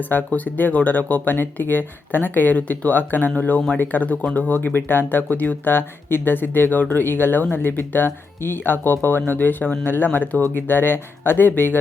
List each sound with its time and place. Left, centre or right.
0.0 s speech: left